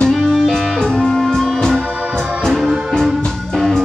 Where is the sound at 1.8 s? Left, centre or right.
Right.